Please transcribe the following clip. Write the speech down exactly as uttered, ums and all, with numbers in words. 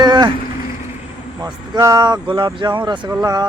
మస్తుగా గులాబ్ జాము, రసగుల్లా.